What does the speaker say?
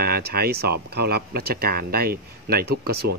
ใช้สอบเข้ารับราชการได้ในทุกกระทรวง